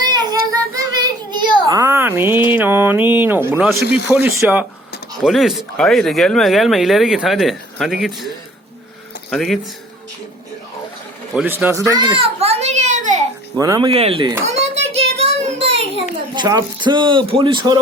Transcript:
Yakaladı ve gidiyor. Aa, Nino Nino. Bu nasıl bir polis ya? Polis hayır, gelme gelme, ileri git hadi. Hadi git. Hadi git. Polis nasıl da gidiyor? Aa, bana geldi. Bana mı geldi? Ona da geldi, onu da yakaladı. Çarptı polis.